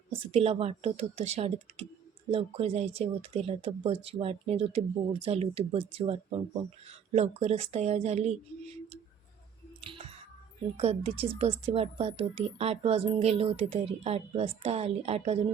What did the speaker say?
असं तिला वाटत होतं. शाळेत किती लवकर जायचे होतं तिला, तर बसची वाट नाही होती. बोर झाली होती बसची वाट पाहून पाहून. लवकरच तयार झाली आणि कधीचीच बसची वाट पाहत होती. 8 वाजून गेले होते तरी 8 वाजता आली. 8 वाजून.